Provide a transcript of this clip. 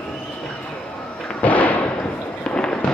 (no speech)